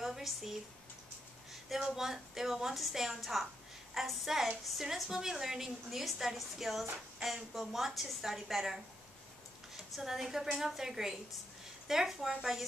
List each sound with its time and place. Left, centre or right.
0.0 s a sound: centre
1.7 s a woman's voice: centre
9.9 s a woman's voice: centre